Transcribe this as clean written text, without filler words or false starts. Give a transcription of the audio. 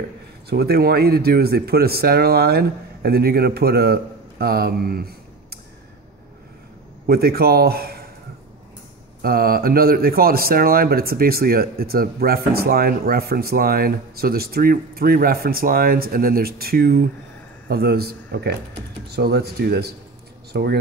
So what they want you to do is they put a center line, and then you're going to put a what they call another, they call it a center line, but it's basically a reference line, reference line. So there's three reference lines, and then there's two of those. Okay, so let's do this. So we're going